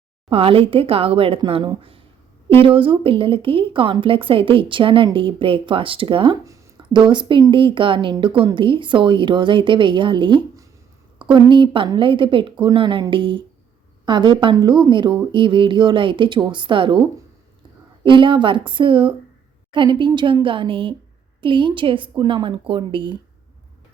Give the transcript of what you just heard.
పాలైతే కాగబెడుతున్నాను. ఈరోజు పిల్లలకి కాన్ఫ్లెక్స్ అయితే ఇచ్చానండి బ్రేక్ఫాస్ట్గా. దోసపిండి ఇక నిండుకుంది, సో ఈరోజు అయితే వెయ్యాలి. కొన్ని పనులు అయితే పెట్టుకున్నానండి. అవే పనులు మీరు ఈ వీడియోలో అయితే చూస్తారు. ఇలా వర్క్స్ కనిపించంగానే క్లీన్ చేసుకున్నామనుకోండి.